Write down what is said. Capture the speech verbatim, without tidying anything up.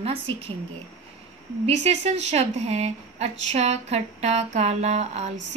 सीखेंगे। विशेषण शब्द हैं अच्छा, खट्टा, काला, आलसी।